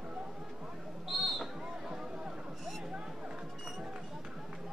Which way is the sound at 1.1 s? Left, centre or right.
Centre.